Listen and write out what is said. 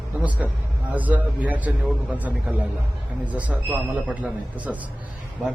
नमस्कार. आज बिहारच्या निवडणुकांचा निकाल लागला आणि जसा तो आम्हाला पटला नाही, तसाच.